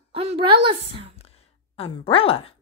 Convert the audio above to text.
Umbrella sound. Umbrella.